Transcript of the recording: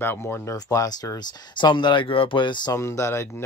About more Nerf blasters, some that I grew up with, some that I